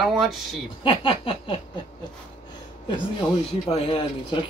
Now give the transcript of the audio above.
I don't want sheep. This is the only sheep I had, and he took